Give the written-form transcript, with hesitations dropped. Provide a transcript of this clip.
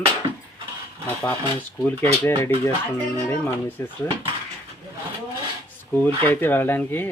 మా పాపను స్కూల్కి అయితే రెడీ చేస్తుంది మా మిస్సెస్. స్కూల్కి అయితే వెళ్ళడానికి.